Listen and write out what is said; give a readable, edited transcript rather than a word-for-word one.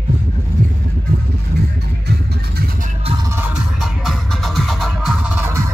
(no speech)